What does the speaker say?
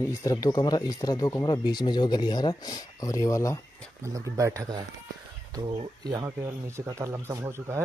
इस तरफ दो कमरा, इस तरफ दो कमरा, बीच में जो गलियारा और ये वाला मतलब कि बैठक है। तो यहाँ के नीचे का तार लमसम हो चुका है।